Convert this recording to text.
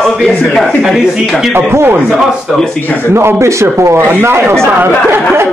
Yes, he can. And is he giving A pawn? To us though? Yes, he can. Not a bishop or a knight or something.